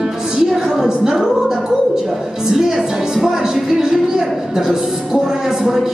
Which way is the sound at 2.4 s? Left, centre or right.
Centre.